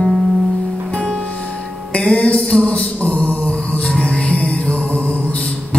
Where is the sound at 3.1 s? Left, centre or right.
Left.